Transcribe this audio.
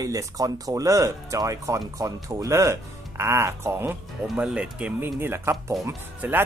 Wireless Controller Joy-Con Controller ของ Omelet Gaming นี่แหละครับผม เสร็จแล้ว